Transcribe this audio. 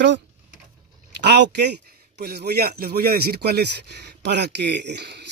Ah, ok. Pues les voy a decir cuál es para que.